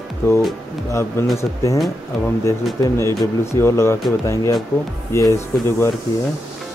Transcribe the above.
तो आप बना सकते हैं। अब हम देख सकते हैं, हमने एक WC और लगा के बताएंगे आपको। ये इसको जगुआर की है।